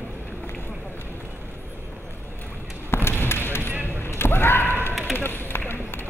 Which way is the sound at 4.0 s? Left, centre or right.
Left.